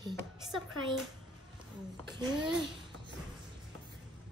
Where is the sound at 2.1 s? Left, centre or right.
Centre.